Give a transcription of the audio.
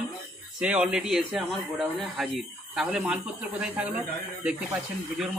সে already এসে আমার গোডাউনে হাজির। তাহলে মালপত্র কোথায় থাকলো দেখতে পাচ্ছেন ভিডিওর।